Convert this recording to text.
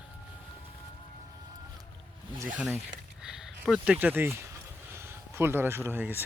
যেখানে প্রত্যেকটাতেই ফুল ধরা শুরু হয়ে গেছে।